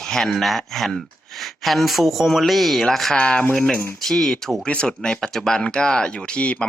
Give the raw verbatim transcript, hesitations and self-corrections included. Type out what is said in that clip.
แฮนด์นะแฮนด์ แฮนด์ full chromoly ราคามือหนึ่งที่ถูกที่สุดในปัจจุบันก็อยู่ที่ประ